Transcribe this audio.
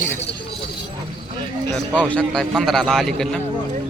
ठीक आहे. तर पाहू शकताय, 15ला अलीकडलं.